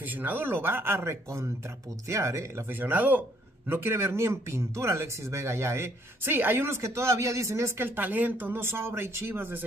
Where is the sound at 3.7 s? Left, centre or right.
Right.